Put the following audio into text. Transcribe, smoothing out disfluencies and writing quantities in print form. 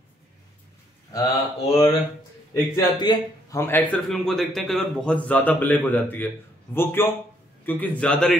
और एक चीज आती है, हम x ray film को देखते हैं कई बार बहुत ज्यादा ब्लैक हो जाती है, वो क्यों? क्योंकि ज्यादा।